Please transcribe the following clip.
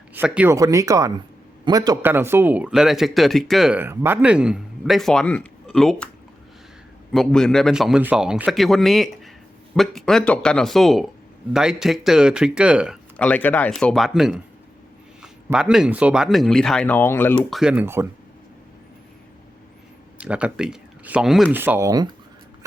Skill ของคนนี้ก่อน เมื่อจบการต่อสู้และได้เช็คเจอ trigger blast หนึ่งได้ front ลุก บวกหมื่นได้เป็น22,000 skill คนนี้ เมื่อจบการต่อสู้ ได้เช็คเจอ trigger อะไรก็ได้ soul blast หนึ่ง blast หนึ่ง soul blast หนึ่ง retire น้องและลุกเคลื่อนหนึ่งคน แล้วก็ตี22,000